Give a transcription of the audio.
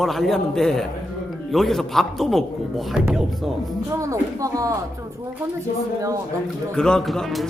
하려는데 여기서 밥도 먹고 뭐 할 게 없어. 그러면 오빠가 좀 좋은 컨텐츠 있으면 나 불러. 그거.